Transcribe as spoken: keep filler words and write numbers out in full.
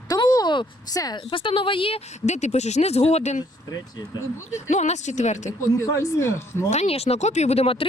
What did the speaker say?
Тому все, постанова є, де ти пишеш, не згоден. Третій, да. Ви будете Ну, у нас четверте. Ну, конечно. Звісно, копію будемо отримувати.